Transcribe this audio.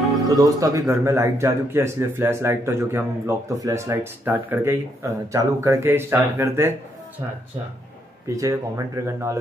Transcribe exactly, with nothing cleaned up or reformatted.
तो दोस्तों अभी घर में लाइट जा चुकी है, इसलिए फ्लैश लाइट तो जो कि हम व्लॉग तो flash light start करके ही चालू करके ही स्टार्ट करते। अच्छा अच्छा। पीछे कमेंट्री करने वाले।